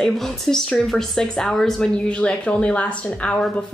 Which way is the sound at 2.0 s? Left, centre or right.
Centre.